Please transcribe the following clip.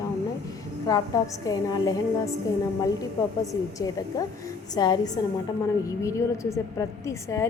ఉన్నాయి. Crop టాప్స్కైనా లెహెంగాస్కైనా multipurpose use చేయదగ్గ saris అనమాట. మనం ఈ వీడియోలో చూసే ప్రతి శారీ.